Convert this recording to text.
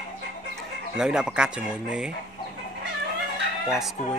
ឥឡូវដាក់ប្រកាត់ជាមួយមេពណ៌ស្គួយ។